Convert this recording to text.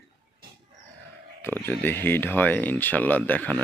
তো যদি হিট হয় ইনশাল্লাহ দেখানোর।